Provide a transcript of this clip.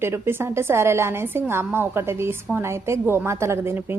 Rupees అంటే సరేలే అనేసి ఇంక అమ్మ ఒకటి తీసుకొని అయితే గోమాతలకు.